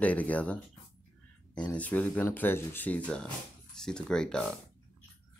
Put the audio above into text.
Day together, and it's really been a pleasure. She's a great dog.